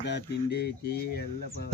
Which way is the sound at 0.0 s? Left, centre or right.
Left.